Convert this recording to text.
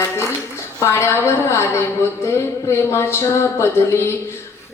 पाण्यावर आले होते प्रेमाच्या बदली.